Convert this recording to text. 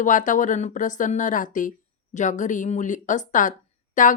वातावरण प्रसन्न राहते. ज्या घरी मुली असतात त्या.